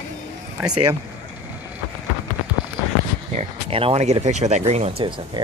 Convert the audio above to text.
I see him. Here. And I want to get a picture of that green one too, so here.